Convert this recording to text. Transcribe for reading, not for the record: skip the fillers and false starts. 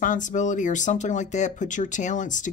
Responsibility or something like that. Put your talents to